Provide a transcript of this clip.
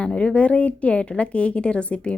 ഞാനൊരു വെറൈറ്റി ആയിട്ടുള്ള കേക്കിന്റെ റെസിപ്പി.